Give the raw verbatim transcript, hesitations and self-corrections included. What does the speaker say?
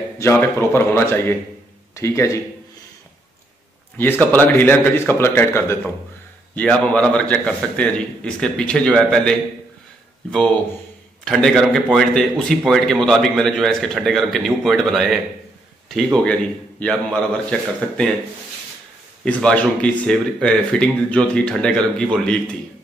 जहाँ पे प्रॉपर होना चाहिए। ठीक है जी, ये इसका प्लग ढीला है अंकल जी, इसका प्लग टाइट कर देता हूँ। ये आप हमारा वर्क चेक कर सकते हैं जी। इसके पीछे जो है पहले वो ठंडे गर्म के पॉइंट थे, उसी पॉइंट के मुताबिक मैंने जो है इसके ठंडे गर्म के न्यू पॉइंट बनाए हैं। ठीक हो गया जी, ये आप हमारा वर्क चेक कर सकते हैं। इस वॉशरूम की सेव फिटिंग जो थी ठंडे गर्म की वो लीक थी।